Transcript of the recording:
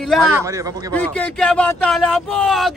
Maria, Maria, vai um pouquinho pra lá. E quem quer batalha boa,